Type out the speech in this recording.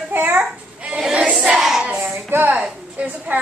Pair? Intersect. Very good. There's a pair.